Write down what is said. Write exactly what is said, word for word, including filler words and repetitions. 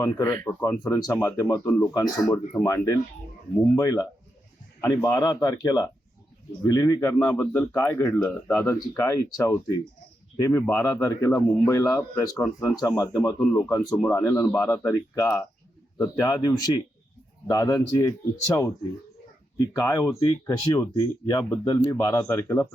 कॉन्फरन्सच्या माध्यमातून लोकांसमोर तिथं मांडेल मुंबईला. आणि बारा तारखेला विलिनीकरणाबद्दल काय घडलं, दादांची काय इच्छा होती, हे मी बारा तारखेला मुंबईला प्रेस कॉन्फरन्सच्या माध्यमातून लोकांसमोर आणेल. आणि बारा तारीख का, तर त्या दिवशी दादांची एक इच्छा होती, ती काय होती, कशी होती, याबद्दल मी बारा तारखेला.